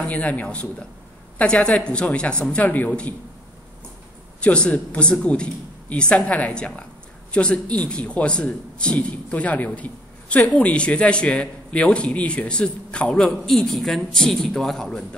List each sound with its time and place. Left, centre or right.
0.0 s a man's voice: centre
4.4 s a man's voice: centre